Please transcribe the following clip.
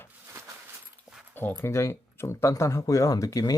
굉장히 좀 단단하고요. 느낌이.